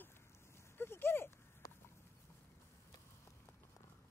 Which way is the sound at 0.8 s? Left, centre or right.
Left.